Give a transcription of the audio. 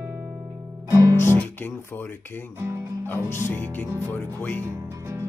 I was seeking for the king, I was seeking for the queen.